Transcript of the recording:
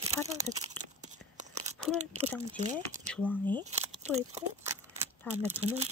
파란색 푸른 포장지에 주황이 또 있고 다음에 분홍.